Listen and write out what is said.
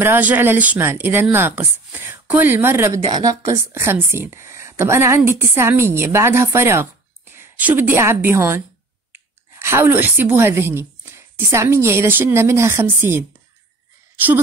راجع للشمال، إذا ناقص. كل مرة بدي أنقص 50. طب أنا عندي 900 بعدها فراغ، شو بدي أعبي هون؟ حاولوا احسبوها ذهني. 900 إذا شلنا منها 50 شو؟